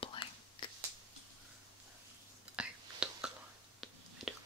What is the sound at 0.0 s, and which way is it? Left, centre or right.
Whispering, left.